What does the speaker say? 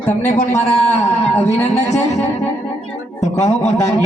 તમને પણ મારા અભિનંદન છે. તો કહો પ્રધાનજી.